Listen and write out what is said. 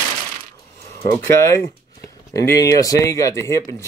Okay. And then, you know what I'm saying, you got the hip and